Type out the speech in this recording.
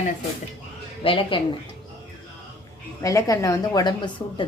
எண்ணெய் சேர்த்து விளக்கெண்ணெய் வந்து உடம்பு சூட்டு.